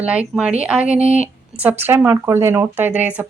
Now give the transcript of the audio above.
Like ಮಾಡಿ, ಹಾಗೆಯೇ subscribe ಮಾಡ್ಕೊಳ್ಳದೆ ನೋಡ್ತಾ ಇದ್ದರೆ.